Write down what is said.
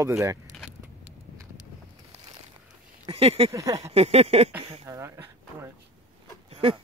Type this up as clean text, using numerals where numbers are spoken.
Hold it there.